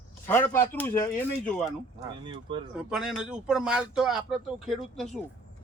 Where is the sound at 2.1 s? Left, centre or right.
Centre.